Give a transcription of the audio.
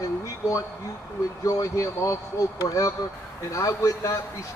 And we want you to enjoy him also forever. And I would not be